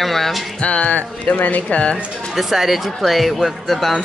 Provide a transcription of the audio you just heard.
Camera. Domenica decided to play with the bounce.